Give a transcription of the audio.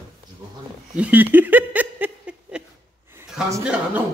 自分ハリ。単元あの。